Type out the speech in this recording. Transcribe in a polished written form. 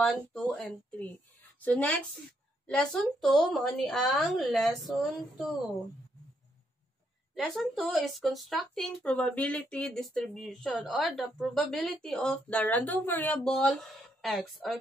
1, 2, and 3. So next, lesson 2, mao ni ang lesson 2. Lesson 2 is constructing probability distribution or the probability of the random variable x or